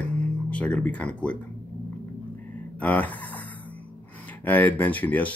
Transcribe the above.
So I got to be kind of quick. I had mentioned